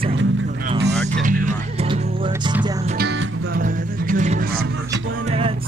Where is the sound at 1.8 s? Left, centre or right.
Centre.